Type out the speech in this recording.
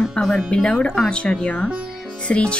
Our beloved Acharya Sri.